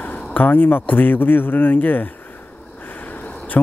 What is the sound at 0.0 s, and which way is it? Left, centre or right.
Speech, left.